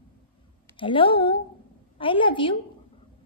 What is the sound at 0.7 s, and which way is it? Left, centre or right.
Speech, centre.